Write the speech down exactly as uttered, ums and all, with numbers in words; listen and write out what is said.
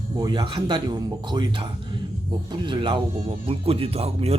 뭐 약 한 달이면 뭐 거의 다 뭐 뿌리들 나오고 뭐 물꽂이도 하고 뭐 여러.